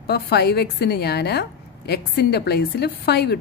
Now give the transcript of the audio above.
അപ്പോൾ 5x ഞാൻ എക്സിന്റെ പ്ലേസിൽ 5.